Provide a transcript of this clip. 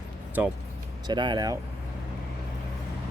จบใช้ได้แล้ว